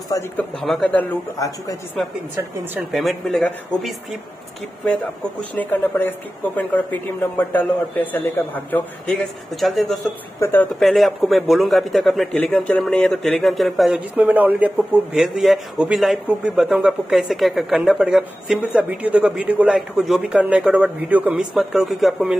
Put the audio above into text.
आज एकदम धमाकेदार लूट आ चुका है जिसमें आपको इंस्टेंट के इंस्टेंट पेमेंट मिलेगा, वो भी स्किप में तो आपको कुछ नहीं करना पड़ेगा। स्किप ओपन करो, पेटीएम नंबर डालो और पैसा लेकर भाग जाओ, ठीक है। तो चलते हैं दोस्तों स्किप पर। तो पहले आपको मैं बोलूंगा, अभी तक अपने टेलीग्राम चैनल में नहीं है तो टेलीग्राम चैनल पर आ जाओ, जिसमें मैंने ऑलरेडी आपको प्रूफ भेज दिया है, वो भी लाइव प्रूफ भी बताऊंगा आपको कैसे क्या करना पड़ेगा। सिंपल सा वीडियो देखो, वीडियो को लाइक करो, जो भी करना है करो, बट वीडियो को मिस मत करो क्योंकि आपको मिल।